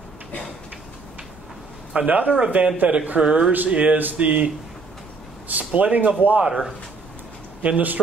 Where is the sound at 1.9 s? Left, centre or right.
Right.